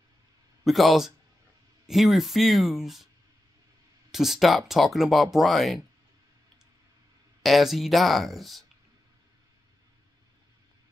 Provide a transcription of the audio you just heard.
Because he refused to stop talking about Brian as he dies.